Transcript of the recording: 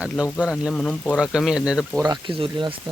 आज लवकर आणले म्हणून पोरा कमी आहेत, नाही तर पोरा अख्खीच उरलेला असतं.